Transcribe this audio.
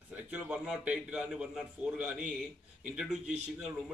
అసలు యాక్చువల్గా 108 కానీ 104 కానీ ఇంట్రడ్యూస్ చేసింది.